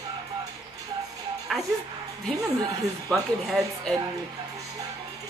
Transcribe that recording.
Him and his bucket hats and.